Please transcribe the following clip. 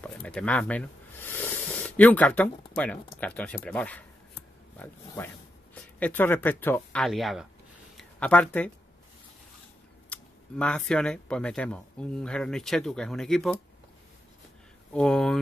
Puedes meter más, menos. Y un cartón. Bueno, un cartón siempre mola, ¿vale? Bueno, esto respecto a aliados. Aparte, más acciones, pues metemos un Hero Chetu, que es un equipo, un